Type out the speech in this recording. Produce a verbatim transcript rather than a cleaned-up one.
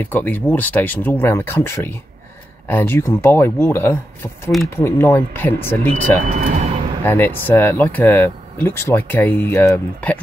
They've got these water stations all around the country, and you can buy water for three point nine pence a litre, and it's uh, like a, it looks like a um, petrol.